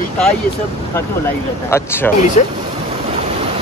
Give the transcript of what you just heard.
काई ये सब खा के वो लाइव रहता है। अच्छा। इंग्लिश है।